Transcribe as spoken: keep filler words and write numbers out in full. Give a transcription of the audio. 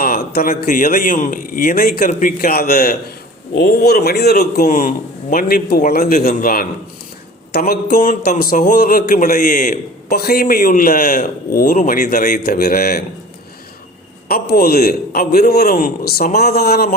தனக்கு எதையும் இணை கற்பிக்காத ஒவ்வொரு மனிதருக்கும் மன்னிப்பு வழங்குகின்றான், தமக்கும் தம் சகோதரருக்கும் இடையே பகைமையுள்ள ஒரு மனிதரை தவிர. அப்போது அவ்விருவரும் சமாதான.